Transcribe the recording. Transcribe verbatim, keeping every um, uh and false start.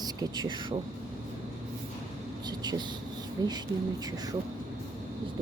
Чи що? Це чи з вишнями, чи що? З.